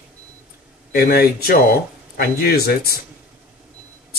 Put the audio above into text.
in a jar and use it.